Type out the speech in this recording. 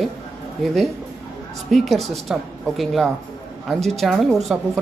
இது speaker system, ஓகேங்களா? 5 channel ஒரு சப்வூஃபர்.